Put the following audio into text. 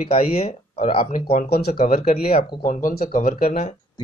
आई है और आपने कौन कौन सा कवर कर लिया, आपको कौन कौन सा कवर करना है।